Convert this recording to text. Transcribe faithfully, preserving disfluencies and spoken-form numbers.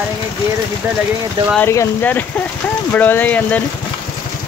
मारेंगे गियर सीधा लगेंगे दीवार के अंदर, बड़ौदे के अंदर।